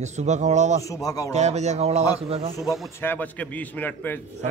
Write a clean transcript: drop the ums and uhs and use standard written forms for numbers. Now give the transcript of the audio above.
ये सुबह का उड़ा हुआ? सुबह का उड़ा। क्या बजे का उड़ा हुआ सुबह का? सुबह को 6:20 पे।